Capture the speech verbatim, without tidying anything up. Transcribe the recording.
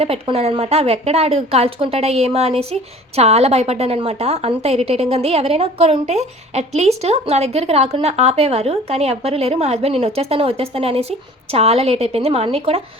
పెట్టుకున్నాను అనమాట. అవి ఎక్కడ ఆడు కాల్చుకుంటాడా ఏమా అనేసి చాలా భయపడ్డాను అనమాట. అంత ఇరిటేటింగ్ ఉంది. ఎవరైనా ఒక్కరు ఉంటే అట్లీస్ట్ నా దగ్గరికి రాకుండా ఆపేవారు, కానీ ఎవ్వరూ లేరు. మా హస్బెండ్ నేను వచ్చేస్తాను వచ్చేస్తాను అనేసి చాలా లేట్ అయిపోయింది. మా అన్నయ్య కూడా.